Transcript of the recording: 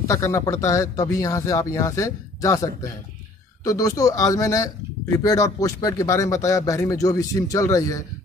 करना पड़ता है, तभी यहाँ से आप यहाँ से जा सकते हैं। तो दोस्तों आज मैंने प्रीपेड और पोस्टपेड के बारे में बताया, बहरीन में जो भी सिम चल रही है।